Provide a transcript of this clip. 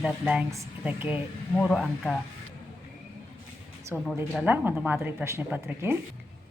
The blanks. ಇದಕ್ಕೆ 3 ಅಂಕ. So ನೋಡಿದ್ರಲ್ಲ ಒಂದು ಮಾದರಿ ಪ್ರಶ್ನೆ ಪತ್ರಿಕೆ.